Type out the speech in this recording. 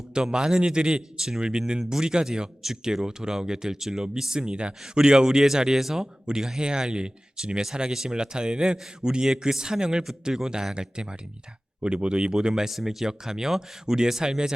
더 많은 이들이 주님을 믿는 무리가 되어 주께로 돌아오게 될 줄로 믿습니다. 우리가 우리의 자리에서 우리가 해야 할 일, 주님의 살아계심을 나타내는 우리의 그 사명을 붙들고 나아갈 때 말입니다. 우리 모두 이 모든 말씀을 기억하며 우리의 삶의